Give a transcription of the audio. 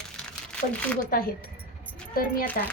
पलटी होत आहेत. तर मी आता.